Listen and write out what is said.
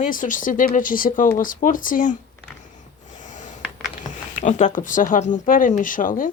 Мисочці, дивлячись, яка у вас порція. Отак от все гарно перемішали.